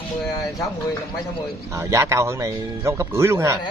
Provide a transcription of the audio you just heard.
60, năm mấy 60. À, giá cao hơn này gấp gấp rưỡi luôn ha.